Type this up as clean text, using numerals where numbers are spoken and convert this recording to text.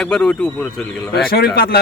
একবার ওইটু উপরে চলে গেলাম। শরীর পাতলা।